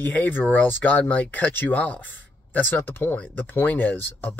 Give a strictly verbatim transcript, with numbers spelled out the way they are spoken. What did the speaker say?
Behavior or else God might cut you off. That's not the point. The point is